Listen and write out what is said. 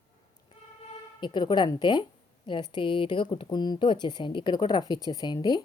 ఇక్కడ కూడా అంతే, ఇలా స్ట్రైట్గా కుట్టుకుంటూ వచ్చేసేయండి. ఇక్కడ కూడా రఫ్ ఇచ్చేసేయండి.